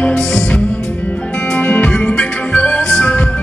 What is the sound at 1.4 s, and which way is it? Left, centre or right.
Music, left.